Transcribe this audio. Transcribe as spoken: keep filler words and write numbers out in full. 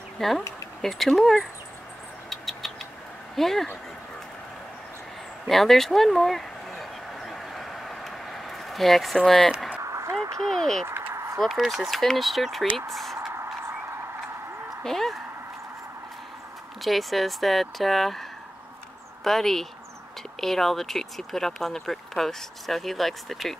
No? You have two more. Yeah. Now there's one more. Excellent. Okay. Fluffers has finished her treats. Yeah. Jay says that uh, Buddy ate all the treats he put up on the brick post, so he likes the treats.